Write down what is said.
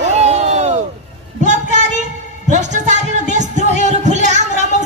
बलात्कारी, भ्रष्टाचारी र देशद्रोहीहरू खुलेआम।